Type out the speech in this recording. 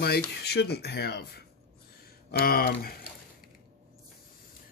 Mike shouldn't have.